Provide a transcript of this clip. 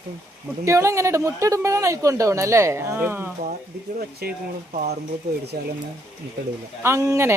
കുട്ടികളെങ്ങനെ മുട്ടിടുമ്പോഴാണ് അതിൽ കൊണ്ടുപോകണം അല്ലേ? ഇതിൽ കൂടെ ഒച്ചേക്കുമ്പോൾ പാറുമ്പോൾ പേടിച്ചാലൊന്നും മുട്ടയിടൂല. അങ്ങനെ.